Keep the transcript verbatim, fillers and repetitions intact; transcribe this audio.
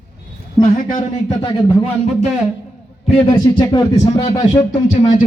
महाकारुणिक तथागत भगवान बुद्ध, प्रियदर्शी चक्रवर्ती सम्राट अशोक, तुमचे माझे.